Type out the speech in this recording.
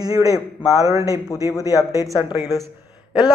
സിയുടെയും മാർവലിന്റെയും പുതിയ പുതിയ updates and trailers എല്ലാ.